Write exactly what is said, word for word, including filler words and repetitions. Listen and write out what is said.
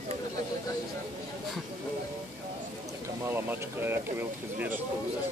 Taká malá mačka, a jaké veľké zviera z toho vyrastie.